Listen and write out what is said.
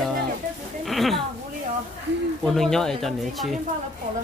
Ua neeg nyob es cas niam tsis.